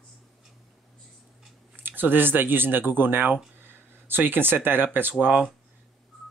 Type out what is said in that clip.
So this is the using the Google Now. So you can set that up as well.